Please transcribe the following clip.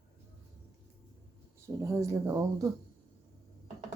Şöyle hızlı da oldu.